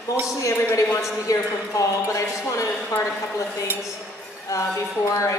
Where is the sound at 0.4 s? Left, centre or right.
Left.